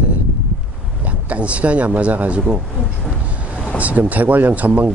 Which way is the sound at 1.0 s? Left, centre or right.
Right.